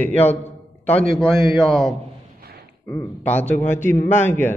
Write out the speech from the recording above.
要当地官员要把这块地卖给。